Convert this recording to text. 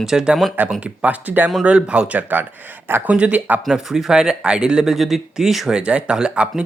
50 diamond এবং কি 5টি diamond royal voucher card. এখন যদি আপনার ফ্রি ফায়ারের আইডি লেভেল যদি 30 হয়ে যায়, তাহলে আপনি